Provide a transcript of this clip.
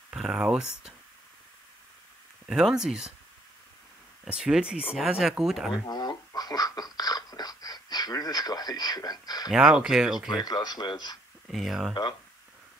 Prost. Hören Sie's? Es fühlt sich sehr, sehr gut an. Ich will das gar nicht hören. Ja, okay. Gespräch lassen wir jetzt. Ja. Ja.